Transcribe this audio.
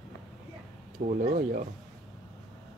Thua lứa giờ.